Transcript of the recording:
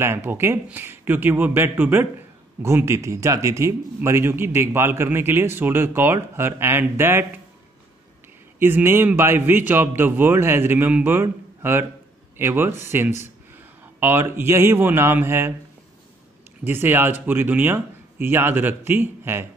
Lamp, okay, क्योंकि वो bed to bed घूमती थी, जाती थी मरीजों की देखभाल करने के लिए। Soldier called her and that is name by which of the world has remembered her ever since. और यही वो नाम है जिसे आज पूरी दुनिया याद रखती है।